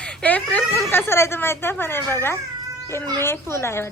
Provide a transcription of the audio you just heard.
April fool कसं राहायचं माहित नाही, पण हे बघा, हे मे फुल आहे.